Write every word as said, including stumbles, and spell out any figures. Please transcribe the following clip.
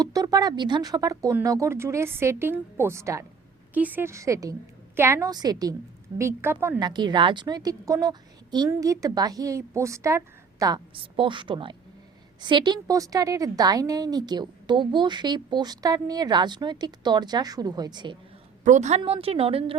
উত্তরপাড়া বিধানসভার কোন্নগর জুড়ে setting poster. কিসের সেটিং, কেন সেটিং, বিজ্ঞাপন নাকি রাজনৈতিক কোনো ইঙ্গিতবাহী এই পোস্টার, তা স্পষ্ট নয়। সেটিং পোস্টারের দায় নেয়নি কেউ, তবুও সেই পোস্টার নিয়ে রাজনৈতিক তরজা শুরু হয়েছে। প্রধানমন্ত্রী নরেন্দ্র।